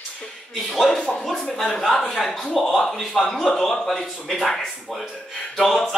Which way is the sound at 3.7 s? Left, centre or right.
Centre.